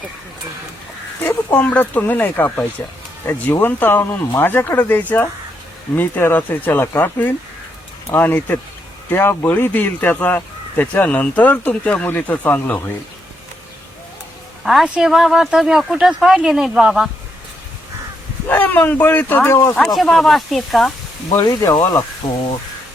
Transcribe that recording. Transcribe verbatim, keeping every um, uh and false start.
ते बी कोंबड्या तुम्ही नाही कापायच्या, त्या जिवंत आणून माझ्याकडे द्यायच्या. मी त्या रात्रीच्याला कापीन आणि ते त्या बळी देईल त्याचा, त्याच्यानंतर तुमच्या मुलीचं चांगलं होईल. असे बाबा तर मी कुठंच पाहिले नाहीत बाबा. नाही, मग बळी तर द्यावाच लागतो. असे बाबा असतील का? बळी द्यावा लागतो.